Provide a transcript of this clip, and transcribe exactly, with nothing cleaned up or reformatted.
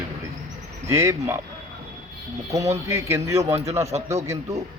বলেছি যে মুখ্যমন্ত্রী কেন্দ্রীয় বঞ্চনা সত্ত্বেও কিন্তু।